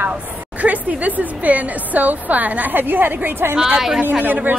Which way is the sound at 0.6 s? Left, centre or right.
Right.